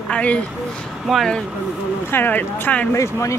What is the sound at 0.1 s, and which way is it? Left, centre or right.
Speech, centre.